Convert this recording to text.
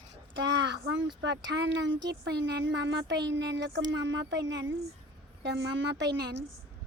แต่ Once upon a time อังกฤษไปนั้นมามาไปนั้นแล้วก็มามาไปนั้นแล้วมามาไปนั้น